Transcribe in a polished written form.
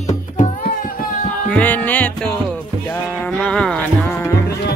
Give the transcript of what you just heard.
मैंने तो खुदा माना।